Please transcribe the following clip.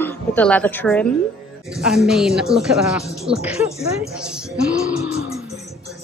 With the leather trim. I mean, look at that. Look at this.